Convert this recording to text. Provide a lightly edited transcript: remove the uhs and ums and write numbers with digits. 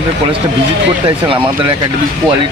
কলেজটা ভিজিট করতে আইছেন, আমাদের একাডেমিক কোয়ালিটি।